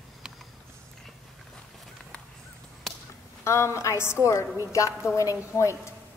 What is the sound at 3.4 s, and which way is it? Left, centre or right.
A woman's voice, left.